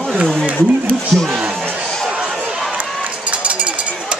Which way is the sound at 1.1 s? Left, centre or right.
Centre.